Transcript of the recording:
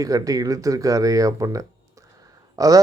கட்டி இழுத்துருக்காரே அப்படின்னு. அதாவது.